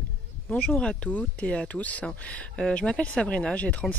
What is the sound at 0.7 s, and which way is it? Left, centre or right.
Speech, left.